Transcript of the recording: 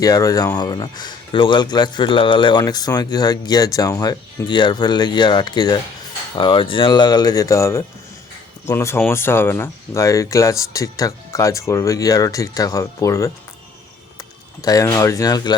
গিয়ারও জাম হবে না। Local clutch plate লাগালে অনেক সময় কী হয়, গিয়ার জাম হয়, গিয়ার ফেললে গিয়ার আটকে যায়। আর অরিজিনাল লাগালে যেটা হবে, কোনো সমস্যা হবে না, গাড়ির ক্লাচ ঠিকঠাক কাজ করবে, গিয়ারও ঠিকঠাক হবে পড়বে। তাই আমি অরিজিনাল ক্লাচ।